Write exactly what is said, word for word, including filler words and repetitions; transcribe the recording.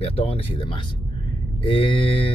Peatones y demás. Eh,